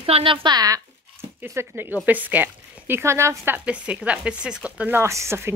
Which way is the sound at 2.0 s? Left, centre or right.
Right.